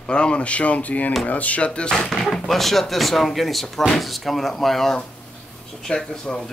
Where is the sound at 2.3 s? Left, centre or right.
Centre.